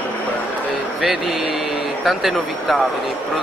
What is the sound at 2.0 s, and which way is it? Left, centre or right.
Speech, centre.